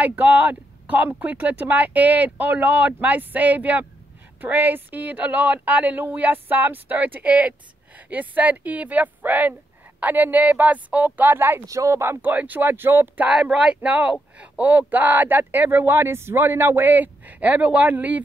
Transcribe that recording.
God, come quickly to my aid, O Lord, my Savior. Praise ye the Lord. Hallelujah. Psalms 38. He said, even your friend and your neighbors, oh God, like Job. I'm going through a Job time right now. Oh God, that everyone is running away. Everyone leaving.